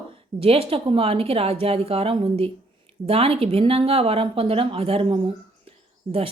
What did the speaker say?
జ్యేష్ఠ కుమారునికి రాజ్యాధికారం ఉంది. దానికి భిన్నంగా వరం పొందడం అధర్మము.